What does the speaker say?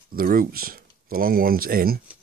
the roots, the long ones in.